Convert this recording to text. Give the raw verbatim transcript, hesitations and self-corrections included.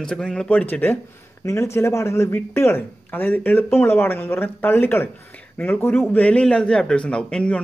ഒക്കെ നിങ്ങൾ പഠിച്ചിട്ട് നിങ്ങൾ ചില പാഠങ്ങൾ വിട്ടുകളയും. അതായത് എളുപ്പമുള്ള പാഠങ്ങൾ എന്ന് പറഞ്ഞാൽ തള്ളിക്കളയും. നിങ്ങൾക്കൊരു വിലയില്ലാത്ത ചാപ്റ്റേഴ്സ് ഉണ്ടാവും.